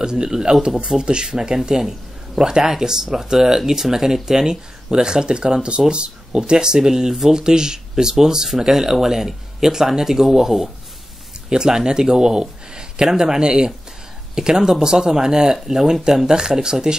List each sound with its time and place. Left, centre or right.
0.0 s speech: centre